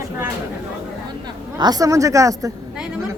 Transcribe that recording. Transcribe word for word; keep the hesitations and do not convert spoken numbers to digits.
असं म्हणजे काय असतं?